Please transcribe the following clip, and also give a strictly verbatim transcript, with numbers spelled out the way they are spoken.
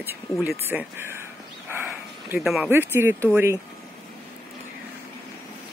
Улицы придомовых территорий.